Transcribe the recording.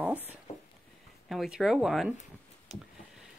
And we throw one.